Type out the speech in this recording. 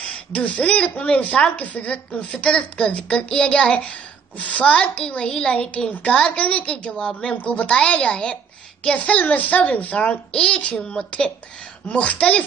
दूसरी रुकू में इंसान की फितरत का जिक्र किया गया है। कुफ़ार की वही इलाही के इनकार करने के जवाब में हमको बताया गया है कि असल में सब इंसान एक ही उम्मत थे, मुख्तलिफ।